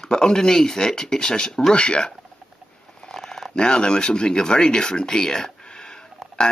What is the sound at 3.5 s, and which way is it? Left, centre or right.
Speech, left.